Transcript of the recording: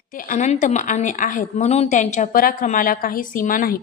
ते अनंत आहेत, म्हणून त्यांच्या पराक्रमाला काही सीमा नाही.